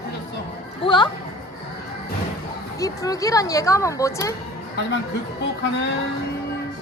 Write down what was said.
틀렸어. 뭐야? 이 불길한 예감은 뭐지? 하지만 극복하는.